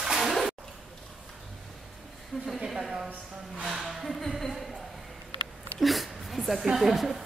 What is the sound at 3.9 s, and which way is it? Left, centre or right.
Speech, centre.